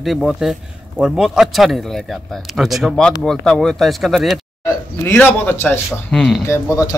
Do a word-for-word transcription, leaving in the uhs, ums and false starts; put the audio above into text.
बहुत है और बहुत अच्छा नीरा लेके आता है। अच्छा। जो बात बोलता है वो होता है। इसके अंदर ये नीरा बहुत अच्छा है इसका, ठीक है, बहुत अच्छा।